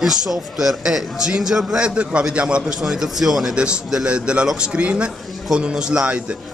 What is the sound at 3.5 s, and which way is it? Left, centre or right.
A man's voice, centre.